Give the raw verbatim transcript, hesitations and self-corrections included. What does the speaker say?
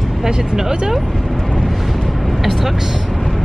Wij zitten in de auto. En straks